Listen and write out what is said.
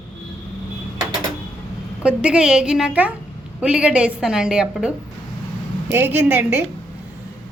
కొద్దిగా వేగినాక ఉల్లిగడ్డ వేస్తానండి. అప్పుడు వేగిందండి.